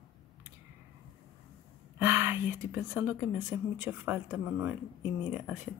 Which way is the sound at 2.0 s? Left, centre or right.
Centre.